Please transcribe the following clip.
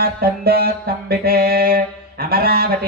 తందోత్తంబితే Amaravati.